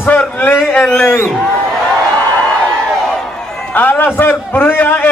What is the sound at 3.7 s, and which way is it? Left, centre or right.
Chant, left.